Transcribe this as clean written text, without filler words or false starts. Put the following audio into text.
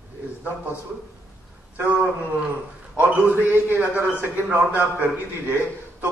Is not possible. So और दूसरी ये कि अगर सेकेंड राउंड में आप कर भी दीजिए तो।